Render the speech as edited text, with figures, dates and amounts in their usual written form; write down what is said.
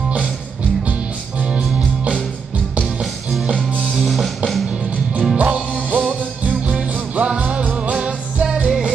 All you wanna do is ride around Sally.